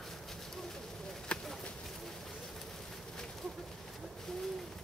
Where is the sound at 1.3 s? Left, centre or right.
Centre.